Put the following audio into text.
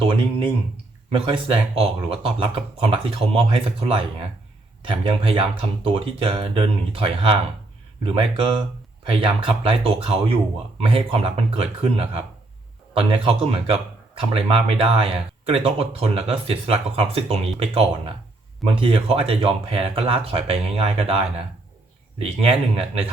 ตัวนิ่งๆ ไม่ค่อยแสดงออกหรือว่าตอบรับกับความรักที่เขามอบให้สักเท่าไหร่นะ แถมยังพยายามทำตัวที่จะเดินหนีถอยห่าง หรือไม่ก็พยายามขับไล่ตัวเขาอยู่อะไม่ให้ความรักมันเกิดขึ้นนะครับ ตอนนี้เขาก็เหมือนกับทำอะไรมากไม่ได้อะก็เลยต้องอดทนแล้วก็เสียสละกับความรู้สึกตรงนี้ไปก่อนนะบางทีเขาอาจจะยอมแพ้แล้วก็ล่าถอยไปง่าย ๆ ก็ได้นะ หรืออีกแง่หนึ่งเนี่ยใน